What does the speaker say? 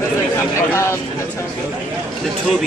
Company called The Toby.